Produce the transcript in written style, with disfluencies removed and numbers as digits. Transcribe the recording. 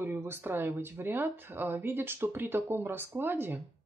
Выстраивать в ряд, видит, что при таком раскладе.